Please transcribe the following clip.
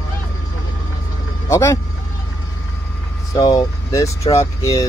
Okay. So this truck is